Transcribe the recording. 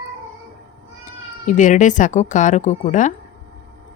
ಇದೆರಡೇ ಸಾಕು ಖಾರಕ್ಕೂ ಕೂಡ.